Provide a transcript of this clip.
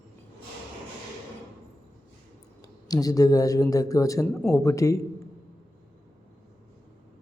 নিচের দিকে আসবেন, দেখতে পাচ্ছেন ওপিটি।